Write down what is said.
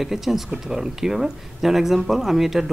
এটাকে চেঞ্জ করতে পারবেন। কীভাবে? যেমন এক্সাম্পল, আমি এটা।